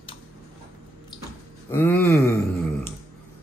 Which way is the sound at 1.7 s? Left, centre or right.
Centre.